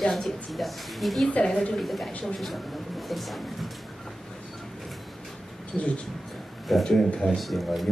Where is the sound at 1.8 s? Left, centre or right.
Centre.